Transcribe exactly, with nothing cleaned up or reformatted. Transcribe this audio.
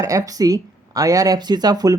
F C. I R F सीचा फुल.